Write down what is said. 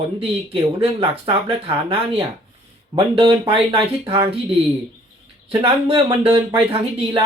ลดีเกี่ยวเรื่องหลักทรัพย์และฐานะเนี่ย มันเดินไปในทิศทางที่ดี ฉะนั้นเมื่อมันเดินไปทางที่ดีแล้ว